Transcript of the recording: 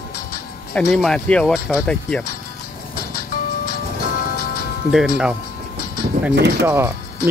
อันนี้มาเที่ยววัดเขาตะเกียบ เดินเอา อันนี้ก็